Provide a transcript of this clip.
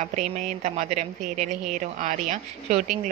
Prema Entha Madhuram serial hero Arya shooting.